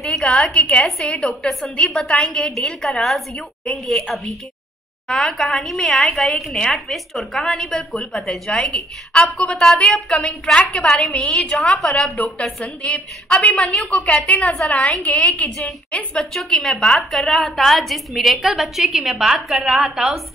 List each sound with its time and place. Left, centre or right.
0.0 s a woman's voice: centre
12.8 s a woman's voice: centre
13.7 s a woman's voice: centre
16.3 s a woman's voice: centre